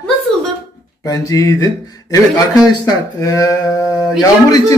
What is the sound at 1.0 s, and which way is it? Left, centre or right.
A man's voice, left.